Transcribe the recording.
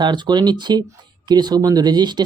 Search করে নিচ্ছি কৃষক বন্ধু।